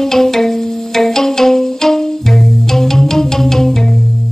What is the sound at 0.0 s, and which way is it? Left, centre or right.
Music, centre.